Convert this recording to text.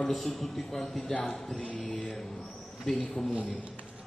Su tutti quanti gli altri beni comuni.